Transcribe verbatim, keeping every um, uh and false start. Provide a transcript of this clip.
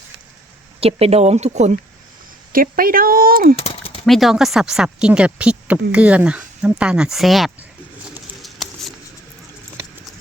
เก็บไปดองทุกคน เก็บไปดอง ไม่ดองก็สับๆกินกับพริกกับเกลือน่ะ น้ำตาลน่ะแซ่บ